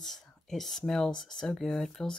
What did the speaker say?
It smells so good, feels